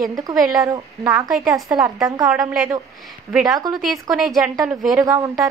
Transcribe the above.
ఎందుకు వెళ్ళారో నాకైతే అస్సలు అర్థం కావడం లేదు. విడాకులు తీసుకునే జంటలు వేరుగా ఉంటారు.